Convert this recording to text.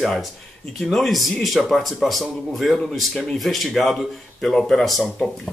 E que não existe a participação do governo no esquema investigado pela Operação Topi.